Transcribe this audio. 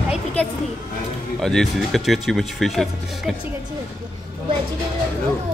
खाई थी, कैसी थी? अजीब सी कच्ची कच्ची मच्छी फिश है। कच्ची कच्ची होती है। वेजिटेरियन।